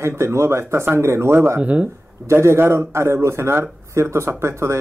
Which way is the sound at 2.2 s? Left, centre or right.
Right.